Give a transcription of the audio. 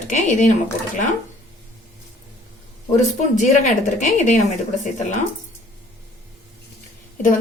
இதையும் நம்ம போட்டுக்கலாம். ஒரு ஸ்பூன் ஜீரகம் எடுத்திருக்கேன். இதையும் நம்ம இது கூட சேர்த்துடலாம். இது வந்து